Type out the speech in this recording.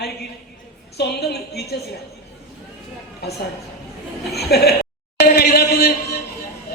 ആർക്ക്? സ്വന്തം ടീച്ചേഴ്സിനാ. അവസാനം കൈതാത്തത്.